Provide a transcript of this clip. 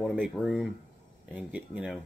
Want to make room and get, you know,